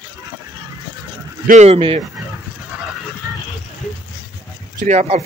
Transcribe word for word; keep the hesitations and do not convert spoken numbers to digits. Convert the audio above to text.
deux mille، تشريها ب.